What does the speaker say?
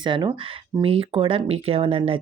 మీకు కూడా మీకు ఏమైనా.